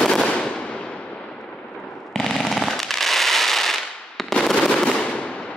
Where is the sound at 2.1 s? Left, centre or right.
Centre.